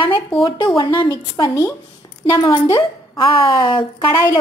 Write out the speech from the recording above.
எல்லாமே போட்டு ஒன்றா மிக்ஸ் பண்ணி நம்ம வந்து கடாயில்.